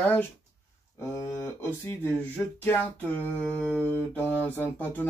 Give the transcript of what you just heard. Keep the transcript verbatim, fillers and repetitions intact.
Euh, aussi des jeux de cartes euh, dans un partenariat.